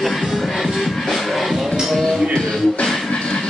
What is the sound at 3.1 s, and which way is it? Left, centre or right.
Train, left.